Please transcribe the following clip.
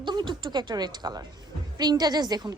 একদমই টুকটুকে একটা রেড কালার। প্রিন্টটা জাস্ট দেখুন।